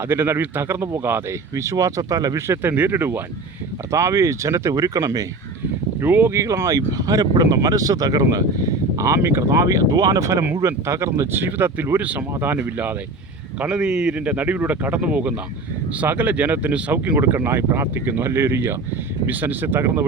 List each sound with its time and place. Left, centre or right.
0.0 s speech: right
2.5 s speech: right
3.9 s speech: right
6.0 s speech: right
6.3 s speech: right
9.0 s speech: right
13.6 s a man's voice: centre